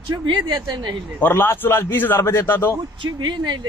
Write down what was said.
कुछ भी देते नहीं लेते। और last to last 20,000 रुपए देता तो? कुछ भी नहीं।